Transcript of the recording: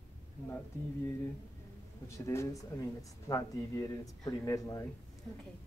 Not deviated, which it is. I mean, it's not deviated, it's pretty midline. Okay.